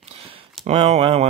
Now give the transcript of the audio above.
Wow.